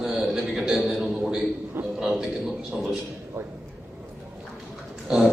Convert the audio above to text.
ലഭിക്കട്ടെ എന്ന് ഞാൻ ഒന്നുകൂടി പ്രാർത്ഥിക്കുന്നു. സന്തോഷം.